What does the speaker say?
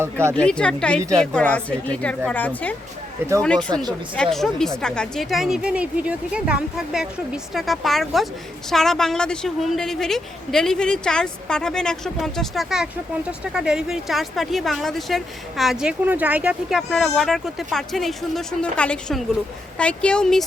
Glitter type দিয়ে করা আছে, গ্লিটার করা আছে। অনেক সুন্দর। 120 টাকা। যেটাই নেবেন এই ভিডিও থেকে দাম থাকবে 120 টাকা পার গজ। সারা বাংলাদেশে home delivery. Delivery charge পাঠাবেন 150 টাকা। 150 টাকা ডেলিভারি চার্জ পাঠিয়ে বাংলাদেশের যে কোনো জায়গা থেকে আপনারা অর্ডার করতে পারছেন এই সুন্দর সুন্দর কালেকশনগুলো। তাই কেউ মিস